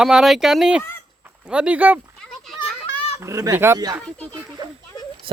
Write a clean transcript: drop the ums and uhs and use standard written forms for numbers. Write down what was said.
ทำอะไรกันนี่ สวัสดีครับ สวัสดีครับ